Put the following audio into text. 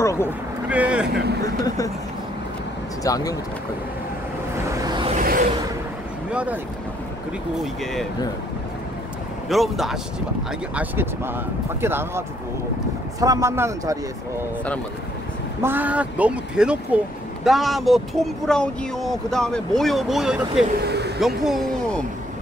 라고. 그래. 진짜 안경부터 바꿔야 돼. 중요하다니까. 그리고 이게 네. 여러분도 아시겠지만 밖에 나가가지고 사람 만나는 자리에서 사람 만나. 막 너무 대놓고 나 뭐 톰 브라운이요, 그 다음에 뭐요 뭐요 이렇게 명품.